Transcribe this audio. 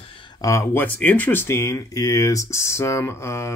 What's interesting is some